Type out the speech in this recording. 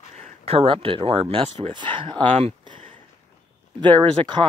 corrupted or messed with. There is a